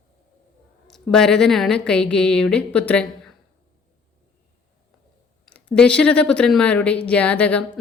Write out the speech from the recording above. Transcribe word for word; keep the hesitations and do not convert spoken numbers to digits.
ഭരതനാണ് കൈകേയിയുടെ പുത്രൻ. ദശരഥപുത്രന്മാരുടെ ജാതകം.